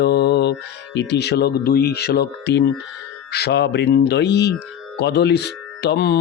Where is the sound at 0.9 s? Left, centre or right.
Left.